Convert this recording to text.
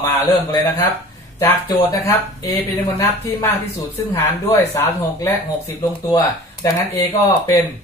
มาเริ่มกันเลยนะครับ จากโจทย์นะครับ A เป็นจำนวนนับที่มากที่สุดซึ่งหารด้วย 36 และ 60 ลงตัว ดังนั้น A ก็เป็น